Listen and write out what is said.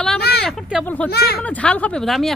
মানে এখন কেবল হচ্ছে, মানে ঝাল হবে। আমি।